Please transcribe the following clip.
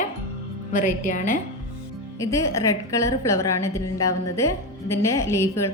വെറൈറ്റിയാണ്. ഇത് red colour ഫ്ലവറാണ് ഇതിലുണ്ടാവുന്നത്. ഇതിന്റെ ലീഫുകൾ.